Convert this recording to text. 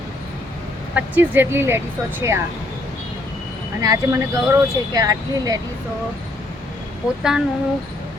25 જેટલી લેડીસો છે આ, અને આજે મને ગૌરવ છે કે આટલી લેડીસો પોતાનું.